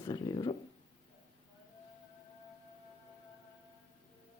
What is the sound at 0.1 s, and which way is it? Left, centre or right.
Speech, centre.